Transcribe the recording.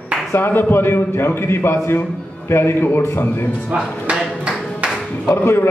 साँझ पर्यो झ्याउकिरी बाँच्यो प्यारीको ओठ सम्झे। अर्को एउटा।